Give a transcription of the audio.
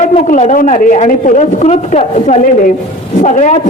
निवडणूक लढवणारे आणि पुरस्कृत झालेले सगळ्यात.